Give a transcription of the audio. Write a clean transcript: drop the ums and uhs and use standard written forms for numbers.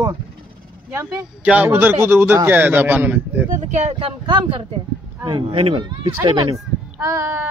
यहाँ पे क्या उधर उधर उधर क्या है जापान में? उधर क्या काम करते हैं? Animal, which type animal?